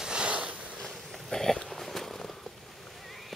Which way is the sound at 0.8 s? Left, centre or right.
Centre.